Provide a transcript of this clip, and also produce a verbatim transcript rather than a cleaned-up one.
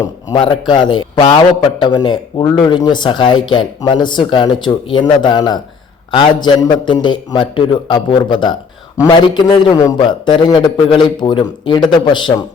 മറക്കാതെ പാവപ്പെട്ടവനെ ഉള്ളൊഴിഞ്ഞ് സഹായിക്കാൻ മനസ്സു കാണിച്ചു എന്നതാണ് ആ ജന്മത്തിന്റെ മറ്റൊരു അപൂർവത. മരിക്കുന്നതിനു മുമ്പ് തെരഞ്ഞെടുപ്പുകളിൽ പോലും ഇടതുപക്ഷം.